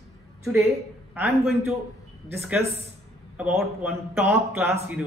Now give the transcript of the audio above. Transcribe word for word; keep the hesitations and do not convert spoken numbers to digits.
Today I am going to discuss about one top class university.